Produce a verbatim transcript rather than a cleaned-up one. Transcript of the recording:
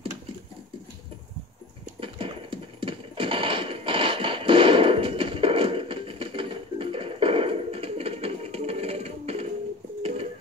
(no speech)